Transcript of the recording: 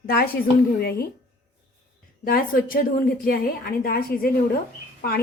डाळ शिजवून घेऊया. ही डाळ स्वच्छ धुवून घेतली आहे आणि डाळ शिजेल एवढं पाणी.